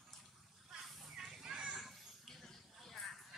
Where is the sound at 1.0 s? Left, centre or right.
Centre.